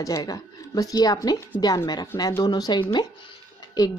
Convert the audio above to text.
जाएगा। बस ये आपने ध्यान में रखना है, दोनों साइड में एक।